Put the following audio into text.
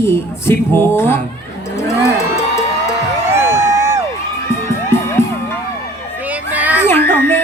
16 ครับ เออ อหย่างของแม่